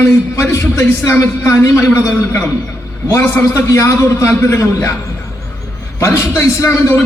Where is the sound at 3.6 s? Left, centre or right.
Left.